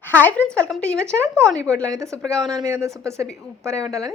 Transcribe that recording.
Hi friends, welcome to your channel Pavani Potla. అయితే సూపర్గా ఉన్నాను, మీరు అందరూ సూపర్ సబి సూపరే ఉండాలని.